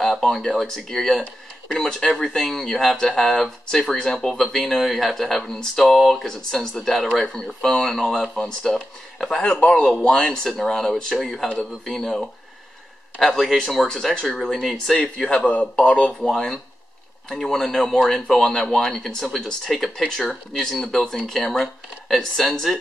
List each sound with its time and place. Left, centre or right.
0.0 s speech: centre
15.0 s speech: centre
16.3 s speech: centre